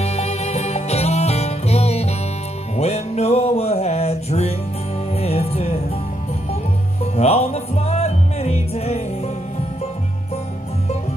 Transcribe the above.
When Noah had drifted on the flood many days.